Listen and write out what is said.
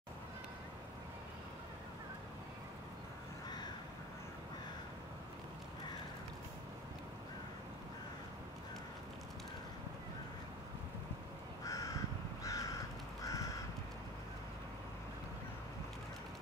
(no speech)